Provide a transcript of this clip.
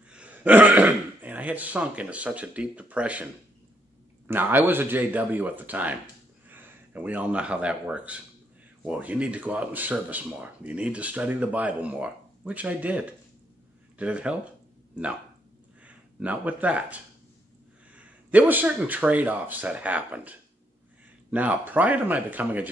And I had sunk into such a deep depression. Now, I was a JW at the time, and we all know how that works. Well, you need to go out and service more. You need to study the Bible more, which I did. Did it help? No. Not with that. There were certain trade-offs that happened. Now, prior to my becoming a